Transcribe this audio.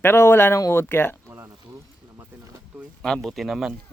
Pero wala nang uod kaya. Wala na to. Namatay na lahat to eh. Ah, buti naman.